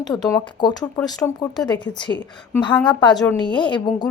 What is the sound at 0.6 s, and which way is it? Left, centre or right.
Speech, centre.